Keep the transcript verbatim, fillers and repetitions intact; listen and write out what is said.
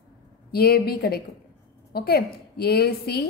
AB கிடைக்கும். Okay, AC.